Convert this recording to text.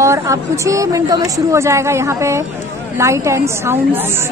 और अब कुछ ही मिनटों में शुरू हो जाएगा यहाँ पे light and sound.